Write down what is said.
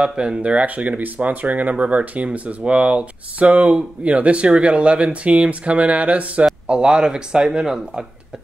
And they're actually going to be sponsoring a number of our teams as well. So, you know, this year we've got 11 teams coming at us. A lot of excitement, a